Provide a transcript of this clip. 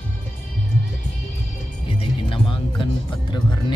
ये देखिए नामांकन पत्र भरने।